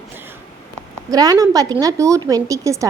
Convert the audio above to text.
கிரானம் பார்த்தீங்கன்னா 220க்கு ஸ்டார்ட்.